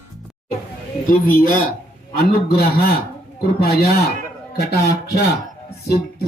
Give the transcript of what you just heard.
దివ్య అనుగ్రహ కృపయా కటాక్ష సిద్ధి.